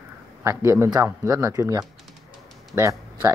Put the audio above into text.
Mạch điện bên trong rất là chuyên nghiệp, đẹp, chạy.